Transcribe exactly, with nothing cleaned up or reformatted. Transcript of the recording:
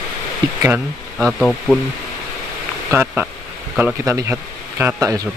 Ikan ataupun katak. Kalau kita lihat katak ya sobat.